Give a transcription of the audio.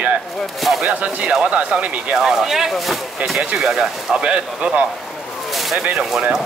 来，哦，不要生气啦，我等下送你物件吼。给钱手举起来，后壁的大哥吼，彼买两份的吼。